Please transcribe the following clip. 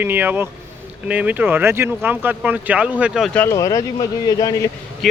આવક. અને મિત્રો, હરાજીનું કામકાજ પણ ચાલુ છે, તો ચાલો હરાજીમાં જોઈએ, જાણી લે.